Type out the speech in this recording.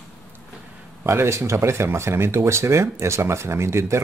¿Vale? Veis que nos aparece almacenamiento USB, es el almacenamiento interno.